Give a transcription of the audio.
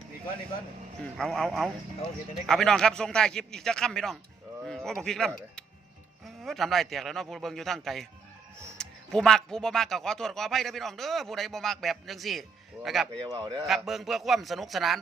นี่ก่อน นี่ก่อน เอา เอา เอา เอาพี่น้องครับ ส่งท้ายคลิปอีกจักคำพี่น้อง โอ้ บักพริกนำ เออ ทำลายแตกแล้วเนาะ ผู้เบิ่งอยู่ทางไกล ผู้มัก ผู้บ่มักก็ขอโทษขออภัยเด้อพี่น้องเด้อ ผู้ใดบ่มักแบบจังซี่นะครับ ก็อย่าเว้าเด้อ ครับ เบิ่งเพื่อความสนุกสนาน